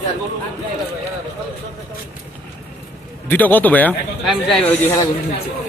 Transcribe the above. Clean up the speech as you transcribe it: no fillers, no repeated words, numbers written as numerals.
দুইটা কত ভাইয়া? আমি ড্রাইভার, ওই যে হেলা গরু কিনছে।